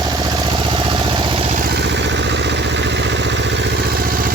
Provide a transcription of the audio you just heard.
(no speech)